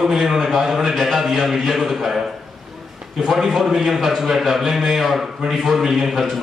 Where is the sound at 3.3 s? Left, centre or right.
Centre.